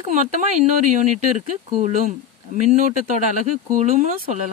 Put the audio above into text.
மொத்தமா இன்னொரு யூனிட்டும் இருக்கு, கூலும். மின்னூட்டத்தோட அலகு கூலும்னு சொல்லலாம்.